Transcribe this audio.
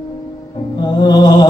(no speech)